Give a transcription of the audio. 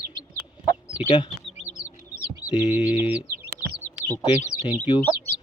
ٹھیک ہے۔ تے okay, thank you.